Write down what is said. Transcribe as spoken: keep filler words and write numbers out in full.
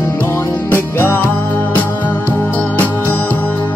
Nawn maga.